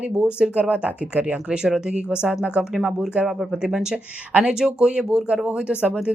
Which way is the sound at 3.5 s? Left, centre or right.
Centre.